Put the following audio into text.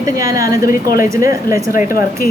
ഞാൻ ആനന്ദപുരി കോളേജിൽ ലെക്ചറായിട്ട് വർക്ക്.